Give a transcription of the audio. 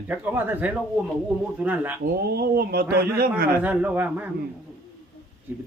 จักเอามาแต่ไสเราอุ้มเอาอุ้มตัวนั้นล่ะ โอ้อุ้มเอาตัวอยู่เทิงหั่นน่ะ มาซั่นเราว่ามา สิไป